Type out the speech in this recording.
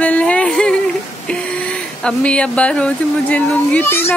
है। अम्मी अब्बा रोज मुझे लुंगी पहना।